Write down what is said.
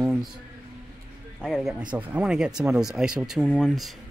I gotta get myself, I want to get some of those Isotune ones.